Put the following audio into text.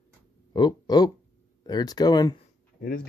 Oh, there it's going. It is.